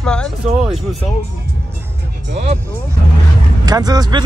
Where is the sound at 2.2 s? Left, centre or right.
Right.